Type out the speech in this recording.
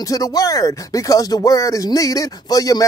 To the word, because the word is needed for your